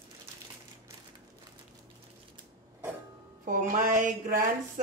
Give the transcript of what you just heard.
For my grandson.